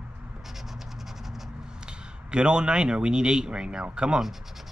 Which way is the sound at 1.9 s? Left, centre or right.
Right.